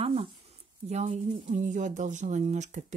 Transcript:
Я у нее одолжила немножко.